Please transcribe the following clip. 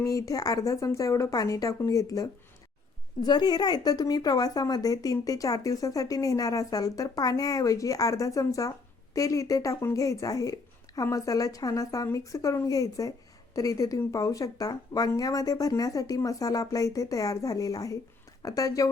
मी इथे अर्धा चमचा एवढं पाणी टाकून घेतलं. जर हे रायतं तुम्ही प्रवासामध्ये 3 ते 4 दिवसासाठी नेणार असाल तर पाण्याऐवजी अर्धा चमचा तेल इथे टाकून घ्यायचं आहे. हा मसाला छान असा मिक्स करून घ्यायचा आहे. तर इथे तुम्ही पाहू शकता वांग्यामध्ये भरण्यासाठी मसाला आपला इथे तयार झालेला आहे. आता जेवढं